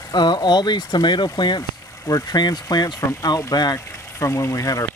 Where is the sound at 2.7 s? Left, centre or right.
Left.